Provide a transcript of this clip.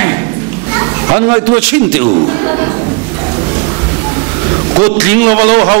Han ngaihtuah chhin teh u. Kut tling lova lo hau.